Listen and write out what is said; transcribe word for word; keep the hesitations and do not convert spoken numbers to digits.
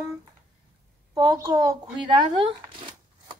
Poco cuidado.